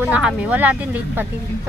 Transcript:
Na kami. Wala din, late pa din.